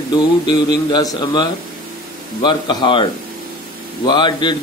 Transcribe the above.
Do during the summer? Work hard. What did